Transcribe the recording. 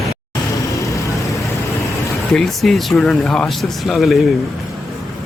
తెలిసి చూడండి, హాస్టల్స్ లాగా లేవు ఇవి.